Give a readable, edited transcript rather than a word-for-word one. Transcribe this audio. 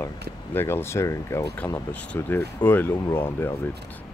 Legalisering av cannabis, tí tað er øgiliga umráðandi, at vit.